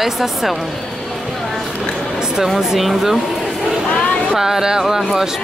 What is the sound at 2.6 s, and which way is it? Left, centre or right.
Speech, centre.